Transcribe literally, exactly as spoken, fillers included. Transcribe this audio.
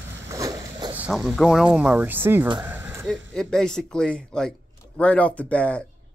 Something's going on with my receiver. It, it basically, like, right off the bat,